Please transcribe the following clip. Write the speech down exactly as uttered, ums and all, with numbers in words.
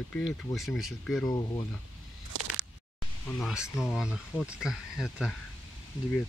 Копеек восемьдесят первого года. У нас новая находка. Это две.